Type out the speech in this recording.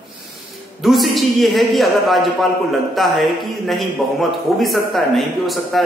दूसरी चीज ये है कि अगर राज्यपाल को लगता है कि नहीं, बहुमत हो भी सकता है, नहीं भी हो सकता है।